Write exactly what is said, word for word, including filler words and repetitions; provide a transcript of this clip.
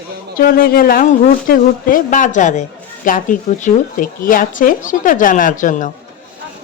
চলে গেলাম ঘুরতে ঘুরতে বাজারে, গাটি কচুতে কি আছে সেটা জানার জন্য।